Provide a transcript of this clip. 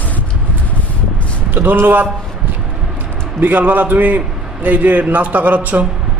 তো ধন্যবাদ, বিকালবেলা তুমি এই যে নাস্তা করাচ্ছ।